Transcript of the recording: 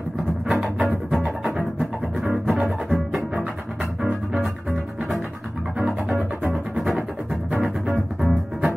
(no speech)